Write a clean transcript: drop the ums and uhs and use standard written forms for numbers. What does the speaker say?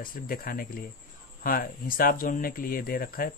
सिर्फ दिखाने के लिए। हाँ, हिसाब जोड़ने के लिए दे रखा है।